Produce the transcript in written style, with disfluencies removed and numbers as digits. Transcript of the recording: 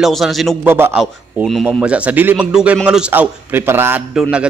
Sa sinugba ba, aw uno man ba sa dili magdugay, mga lods, aw preparado na.